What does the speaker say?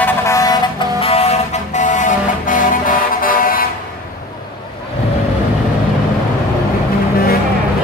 (no speech)